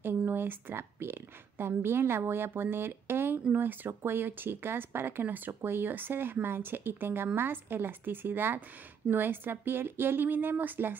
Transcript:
En nuestra piel. También la voy a poner en nuestro cuello, chicas, para que nuestro cuello se desmanche y tenga más elasticidad nuestra piel y eliminemos las